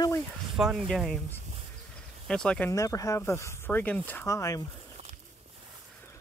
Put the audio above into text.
Really fun games. It's like I never have the friggin' time.